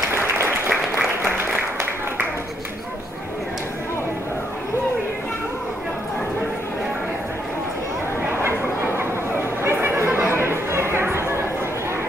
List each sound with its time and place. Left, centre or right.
0.1 s applause: right
8.9 s chatter: right